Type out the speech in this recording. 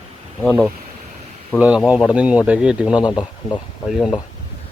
അതുണ്ടോ ഫുള്ള് നമ്മൾ അവിടെ നിന്ന് ഇങ്ങോട്ടേക്ക് കയറ്റിക്കൊണ്ട് വന്നോ. ഉണ്ടോ വഴി കണ്ടോ?